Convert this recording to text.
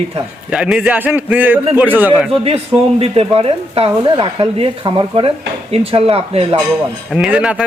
বৃথা। আর নিজে আসেন, নিজে পরিচর্যা করেন। যদি শ্রম দিতে পারেন তাহলে রাখাল দিয়ে খামার করেন, ইনশাল্লাহ আপনি লাভবান। আর নিজে না।